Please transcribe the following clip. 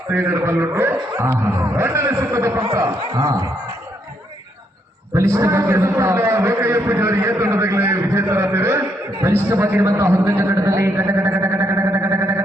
ಬಲ್ಲುಂಟು. ಎರಡನೇ ಸುತ್ತದ ಪಂತ. ಬಲಿಷ್ಠವಾಗಿರುವಂತಹ ಲೋಕಯ್ಯ ಪೂಜಾರಿ ಎ ತಂಡದ ವಿಜೇತರಾಗ್ತೇವೆ. ಬಲಿಷ್ಠವಾಗಿರುವಂತಹ ಹೊಂದೊಂದು ಕಟ್ಟದಲ್ಲಿ ಕಟ ಕಟ ಕಟ ಕಟ ಕಟ ಕಟ ಕಟ ಕಟ.